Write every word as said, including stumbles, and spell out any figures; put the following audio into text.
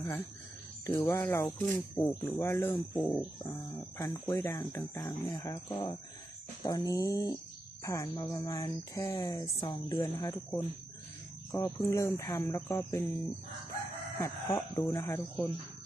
นะคะ ถือว่าเราเพิ่งปลูกหรือว่าเริ่มปลูกพันธุ์กล้วยด่างต่างๆเนี่ยค่ะก็ ตอนนี้ผ่านมาประมาณแค่สองเดือนนะคะทุกคน ก็เพิ่งเริ่มทำแล้วก็เป็น หัดเพาะดูนะคะทุกคน